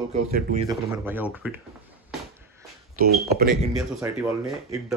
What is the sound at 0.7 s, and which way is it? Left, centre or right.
Speech, centre.